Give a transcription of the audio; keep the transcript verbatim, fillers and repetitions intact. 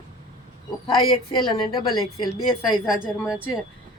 Five Excel અને double XL બે size હાજરમાં છે.